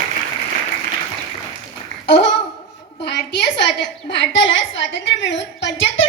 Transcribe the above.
अहो, भारताला स्वातंत्र्य मिळून 75.